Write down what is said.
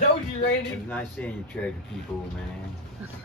Told you, Randy. It was nice seeing you, treasure people, man.